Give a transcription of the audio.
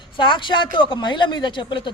సాక్షాత్తు ఒక మహిళ మీద చెప్పులతో.